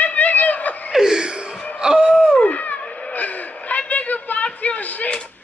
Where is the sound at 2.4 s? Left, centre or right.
Left.